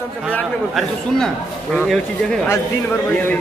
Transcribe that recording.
मजाक नहीं बोलते। अरे तो सुन ना, ये चीज देखेगा आज दिन भर।